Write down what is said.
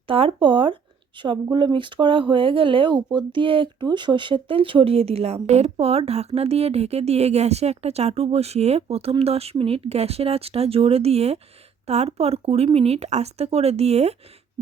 তারপর সবগুলো মিক্সড করা হয়ে গেলে উপর দিয়ে একটু সর্ষের তেল ছড়িয়ে দিলাম। এরপর ঢাকনা দিয়ে ঢেকে দিয়ে গ্যাসে একটা চাটু বসিয়ে প্রথম 10 মিনিট গ্যাসের আঁচটা জোরে দিয়ে তারপর 20 মিনিট আস্তে করে দিয়ে।